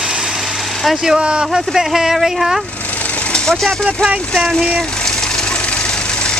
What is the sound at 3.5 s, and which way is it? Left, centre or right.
Speech, centre.